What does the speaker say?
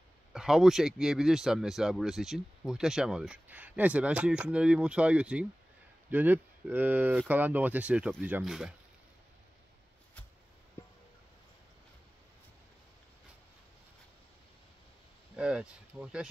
Havuç ekleyebilirsem mesela burası için muhteşem olur. Neyse, ben şimdi şunları bir mutfağa götüreyim. Dönüp kalan domatesleri toplayacağım burada. Evet, muhteşem.